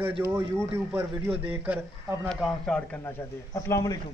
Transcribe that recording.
जो यूट्यूब पर वीडियो देखकर अपना काम स्टार्ट करना चाहते हैं। अस्सलाम वालेकुम।